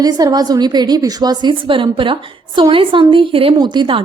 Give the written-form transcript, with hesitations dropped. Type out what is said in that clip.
सर्वात जुनी पेढी, विश्वासीच परंपरा, सोने चांदी हिरे मोती.